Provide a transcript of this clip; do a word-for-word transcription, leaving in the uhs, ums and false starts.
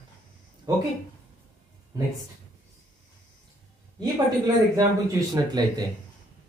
Okay, next ఈ particular example చూసినట్లయితే.